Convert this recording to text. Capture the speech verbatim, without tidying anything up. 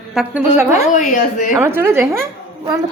থাকতে বসলাম, হ্যাঁ? ওই আছে। আমরা চলে যাই, হ্যাঁ। বন্ধ।